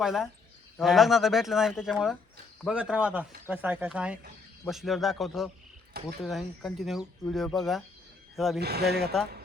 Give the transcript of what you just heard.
पाहिला लग्नात भेटलं नाही, त्याच्यामुळं बघत राहा आता कसं आहे कसं आहे. बसल्यावर दाखवतो, उतरे नाही. कंटिन्यू व्हिडिओ बघा. त्याला भेट डायरेक्ट आता.